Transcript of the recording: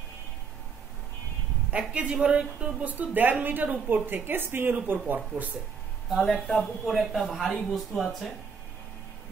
1 KG ভরের একটা বস্তু 1.5 মিটার উপর থেকে স্প্রিং এর উপর পড়ছে। তাহলে একটা উপরে একটা ভারী বস্তু আছে।